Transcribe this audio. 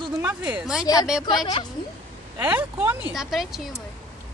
De uma vez. Mãe, tá bem pretinho. É? Come. Tá pretinho, mãe.